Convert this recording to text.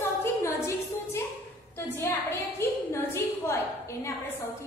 સૌથી નજીક શું છે? તો જે આપણેથી નજીક હોય એને આપણે સૌથી